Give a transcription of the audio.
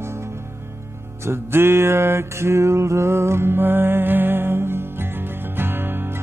Today I killed a man.